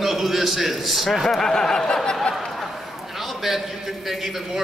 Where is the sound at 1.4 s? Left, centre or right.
Left.